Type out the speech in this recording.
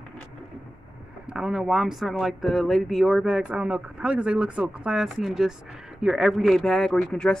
I don't know why I'm starting to like the Lady Dior bags. I don't know, probably because they look so classy and just your everyday bag, or you can dress